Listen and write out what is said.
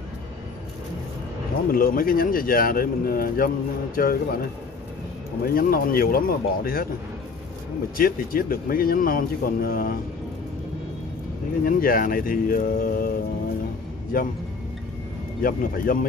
Đó, mình lựa mấy cái nhánh già già để mình dâm chơi các bạn ơi. Còn mấy nhánh non nhiều lắm mà bỏ đi hết rồi. Mà chiết thì chiết được mấy cái nhánh non, chứ còn mấy cái nhánh già này thì dâm là phải dâm.